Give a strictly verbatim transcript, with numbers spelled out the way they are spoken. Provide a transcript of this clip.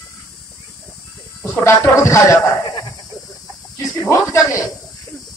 उसको डॉक्टर को दिखाया जाता है कि इसकी भूख जगे।